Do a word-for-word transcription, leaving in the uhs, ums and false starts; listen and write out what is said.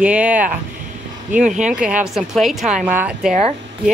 Yeah. You and him could have some playtime out there. Yeah.